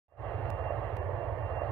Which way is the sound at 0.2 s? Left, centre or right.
Centre.